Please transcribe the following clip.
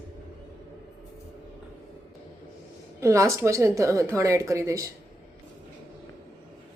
લાસ્ટમાં છે ને ધાણા એડ કરી દઈશ.